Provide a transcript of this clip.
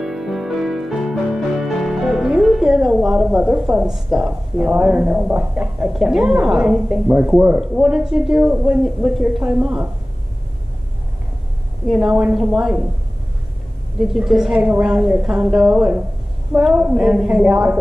But you did a lot of other fun stuff, you know. Oh, I don't know about that. I can't remember anything. Like what? What did you do with your time off? You know, in Hawaii? Did you just hang around your condo and Well, and hang out with